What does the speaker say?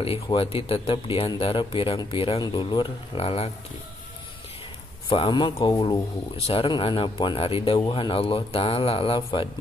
Ikhwati tetep di antara pirang-pirang dulur lalaki. Fa amma qauluhu sareng anapun ari dawuhan Allah Ta'ala lafad.